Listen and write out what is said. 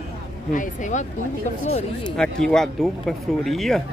Ah, esse aí é o adubo pra florir. Aqui o adubo pra florir.